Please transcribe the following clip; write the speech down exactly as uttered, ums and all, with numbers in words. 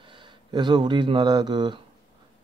그래서 우리나라 그